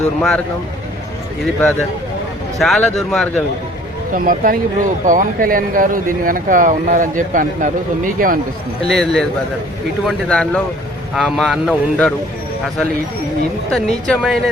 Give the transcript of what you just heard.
దుర్మార్గం ఇది బ్రదర్, చాలా దుర్మార్గం ఇది. సో మొత్తానికి ఇప్పుడు పవన్ కళ్యాణ్ గారు దీని వెనక ఉన్నారని చెప్పి అంటున్నారు. సో మీకేమనిపిస్తుంది? లేదు లేదు బ్రదర్, ఇటువంటి దానిలో మా అన్న ఉండరు. అసలు ఇది ఇంత నీచమైన.